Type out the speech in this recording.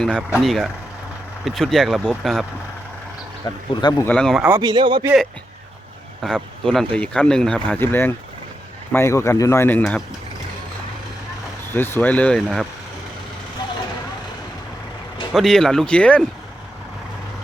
นะครับ อันนี้ก็ เป็นชุดแยกระบบนะครับ กันปุ่นครับปุ่นกำลังออกมาเอามาพี่เร็วมาพี่ นะครับ ตัวนั้นก็อีกคันหนึ่งนะครับ50แรง ไม่ก็กันอยู่หน้อยหนึ่งนะครับ สวยๆเลยนะครับ พอดีล่ะลูกเชน